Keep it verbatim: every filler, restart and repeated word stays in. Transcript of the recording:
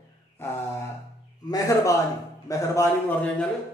ആ, മെഹർബാലി. മെഹർബാലി എന്ന് പറഞ്ഞു കഴിഞ്ഞാൽ.